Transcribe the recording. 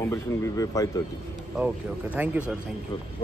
Competition will be 5:30. Okay, thank you sir, thank you.